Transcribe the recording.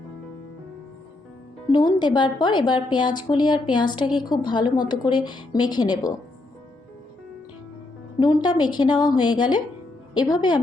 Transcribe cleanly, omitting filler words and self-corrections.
নুন দেবার পর এবার পেঁয়াজকলি আর পেঁয়াজটাকে খুব ভালো মতো করে মেখে নেব। নুনটা মেখে নেওয়া হয়ে গেলে এভাবে আমি